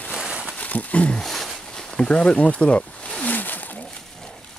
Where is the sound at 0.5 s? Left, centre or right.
Left.